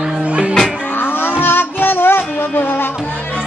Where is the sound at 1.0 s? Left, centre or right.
Left.